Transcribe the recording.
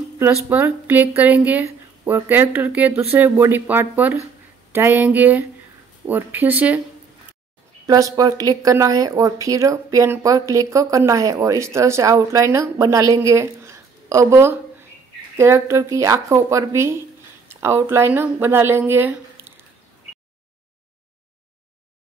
Plus पर click करेंगे और कैरेक्टर के दूसरे बॉडी पार्ट पर जाएंगे और फिर से प्लस पर क्लिक करना है और फिर पेन पर क्लिक करना है और इस तरह से आउटलाइन बना लेंगे। अब कैरेक्टर की आंखों पर भी आउटलाइन बना लेंगे।